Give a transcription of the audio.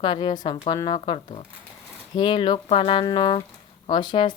कार्य संपन्न करतो. हे लोकपालांनो, अशा.